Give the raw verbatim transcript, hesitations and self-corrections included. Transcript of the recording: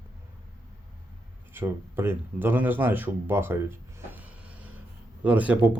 Що, блін, навіть не знаю, що бахають. Зараз я поп.